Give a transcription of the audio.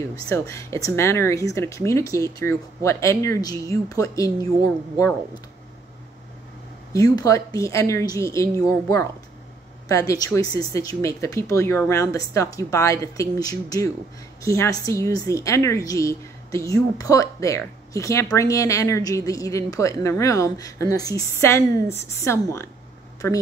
So it's a matter he's going to communicate through what energy you put in your world. You put the energy in your world by the choices that you make, the people you're around, the stuff you buy, the things you do. He has to use the energy that you put there. He can't bring in energy that you didn't put in the room unless he sends someone. For me,